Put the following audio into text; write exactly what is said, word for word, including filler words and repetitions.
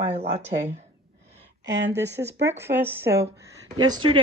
My latte. And this is breakfast. So yesterday